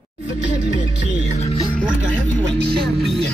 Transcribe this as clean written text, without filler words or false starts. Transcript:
The Candyman can, like a heavyweight champion.